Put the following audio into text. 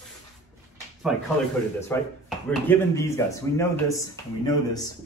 That's why I color-coded this, right? We're given these guys. So we know this and we know this.